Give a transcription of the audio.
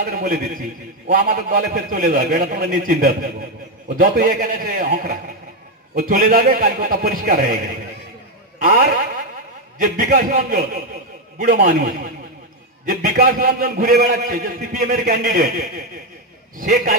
বলে দিচ্ছি, ও আমাদের দলে ফের চলে যাবে, এটা তোমরা নিশ্চিন্তে থাকো। ও যতই এখানে এসে হকরা, ও চলে যাবে, কালকে তা পরিষ্কার হয়ে গেছে। আর যে বিকাশ রঞ্জন, বুড়ো মানুষ, যে বিকাশ রঞ্জন ঘুরে বেড়াচ্ছে, যে সিপিএম এর ক্যান্ডিডেট, সে কাল।